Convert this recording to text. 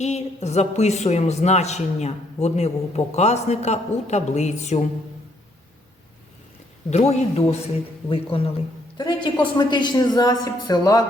І записуємо значення водневого показника у таблицю. Другий дослід виконали. Третій косметичний засіб – це лак.